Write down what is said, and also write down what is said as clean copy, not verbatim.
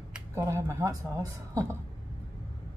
Gotta have my hot sauce.